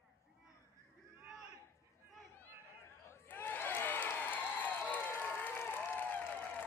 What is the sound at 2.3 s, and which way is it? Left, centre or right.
Crowd, left.